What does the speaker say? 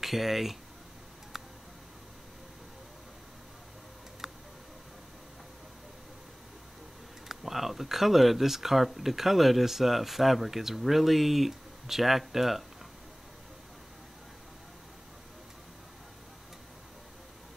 Okay. Wow, the color of this carpet, the color of this fabric is really jacked up.